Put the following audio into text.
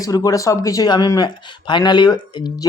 শুরু করে সব কিছুই আমি ফাইনালি।